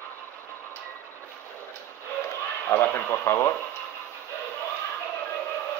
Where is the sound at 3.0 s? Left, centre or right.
Left.